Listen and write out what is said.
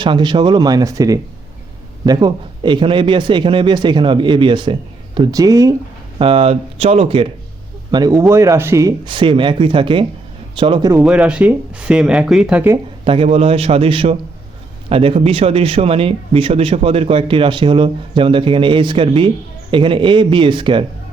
সাংখ্যিক সহগ হলো -3। দেখো এখানে এবি আছে, এখানে এবি আছে, এখানে এবি আছে। তো যেই চলকের মানে উভয় রাশি সেম একই থাকে, চলকের উভয় রাশি সেম একই থাকে, তাকে বলা হয় সদৃশ্য। আর দেখো বিসদৃশ্য মানে বিসদৃশ্য পদের কয়েকটি রাশি হলো, যেমন দেখো এখানে এ স্কোয়ার বি, এখানে A B square.